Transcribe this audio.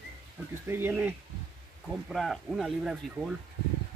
Porque usted viene, compra una libra de frijol.